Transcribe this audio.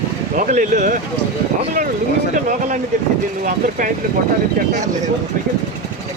Local వెళ్ళు, local lungi ఉంటే local అన్ని తెలిసింది. నువ్వు అందరి ప్యాంట్లు కొట్టాలి.